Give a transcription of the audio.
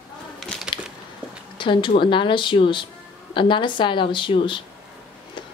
Turn to another shoes, another side of shoes.